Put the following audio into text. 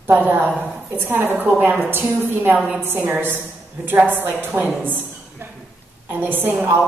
But it's kind of a cool band with two female lead singers who dress like twins. And they sing all